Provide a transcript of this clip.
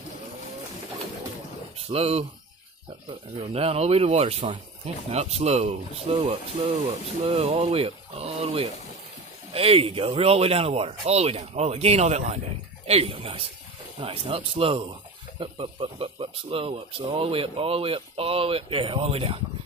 Slow. Up, up, go down all the way to the water's fine. Yeah, now up slow, slow, up, slow, up, slow, all the way up, all the way up. There you go. All the way down to the water. All the way down. All the way. Gain all that line back. There you go. Nice. Nice. Now up slow. Up, up, up, up, up, slow, up, slow, all the way up, all the way up, all the way up. Yeah, all the way down.